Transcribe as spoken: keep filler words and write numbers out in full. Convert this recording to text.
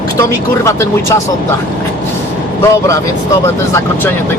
Kto mi, kurwa, ten mój czas odda? Dobra, więc to to jest zakończenie tego.